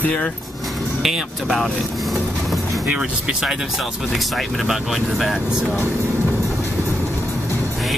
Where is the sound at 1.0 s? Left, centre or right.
Centre.